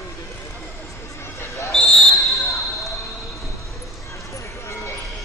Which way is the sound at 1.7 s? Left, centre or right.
Centre.